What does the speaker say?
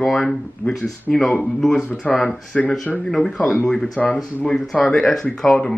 Going, which is, you know, Louis Vuitton signature. You know, we call it Louis Vuitton. This is Louis Vuitton. They actually called them